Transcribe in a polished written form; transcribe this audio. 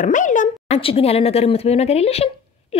የለም። አንቺ ግን ያለ ነገር የምትበይው ነገር የለሽም።